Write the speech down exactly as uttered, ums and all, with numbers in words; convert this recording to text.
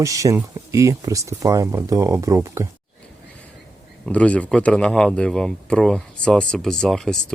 Розчин і приступаємо до обробки. Друзі, вкотре нагадую вам про засоби захисту.